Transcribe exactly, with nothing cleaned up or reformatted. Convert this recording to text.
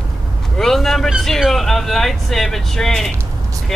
Rule number two of lightsaber training.